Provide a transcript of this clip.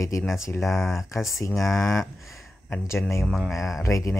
Ready na sila kasi nga andyan na yung mga ready na.